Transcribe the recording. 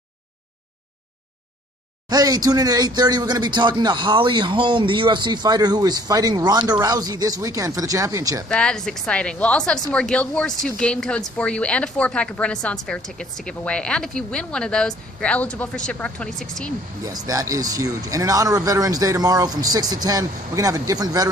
Hey, tune in at 8:30. We're going to be talking to Holly Holm, the UFC fighter who is fighting Ronda Rousey this weekend for the championship. That is exciting. We'll also have some more Guild Wars 2 game codes for you and a 4-pack of Renaissance Fair tickets to give away. And if you win one of those, you're eligible for Shiprock 2016. Yes, that is huge. And in honor of Veterans Day tomorrow from 6 to 10, we're going to have a different Veterans